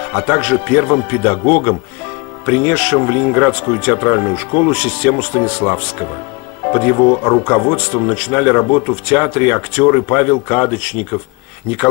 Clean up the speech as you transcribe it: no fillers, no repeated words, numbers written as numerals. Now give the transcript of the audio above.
А также первым педагогом, принесшим в Ленинградскую театральную школу систему Станиславского. Под его руководством начинали работу в театре актеры Павел Кадочников, Николай